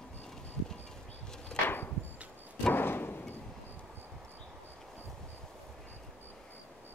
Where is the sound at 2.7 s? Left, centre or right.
Left.